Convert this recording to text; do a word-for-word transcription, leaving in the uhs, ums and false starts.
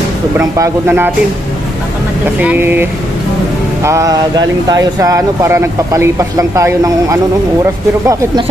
Sobrang pagod na natin. Kasi ah, galing tayo sa ano para nagpapalipas lang tayo ng ano nung oras, pero bakit nasa